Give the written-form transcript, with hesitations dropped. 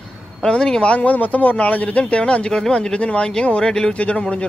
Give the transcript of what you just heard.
அதில் வந்து நீங்கள் வாங்கும்போது மொத்தமாக ஒரு 4-5 டஜன் தேவைன்னா 5 கலர்லையுமே 5 டஜன் வாங்கிக்கோங்க. ஒரே டெலிவரி சார்ஜோட முடிஞ்சிடும்.